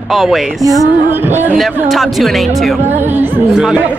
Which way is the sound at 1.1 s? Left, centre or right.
Right.